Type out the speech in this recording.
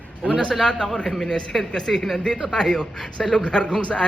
Una sa lahat, ako reminiscent kasi nandito tayo sa lugar kung saan